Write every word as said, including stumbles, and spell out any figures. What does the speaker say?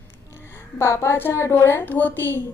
बापाच्या डोळ्यात होती.